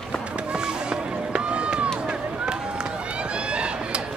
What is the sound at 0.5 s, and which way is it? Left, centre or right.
Run, right.